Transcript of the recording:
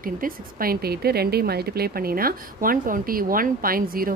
Into 6.8 ரெண்டையும் multiply பண்ணினா 121.0.